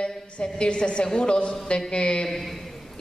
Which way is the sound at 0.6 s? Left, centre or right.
Left.